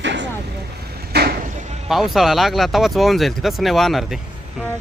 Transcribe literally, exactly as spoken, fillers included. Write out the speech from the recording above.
पावसाळा लागला तवाच वाहून जाईल ते, तसं नाही वाहणार ते. हा.